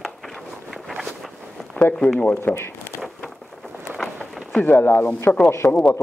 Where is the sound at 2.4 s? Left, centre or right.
Left.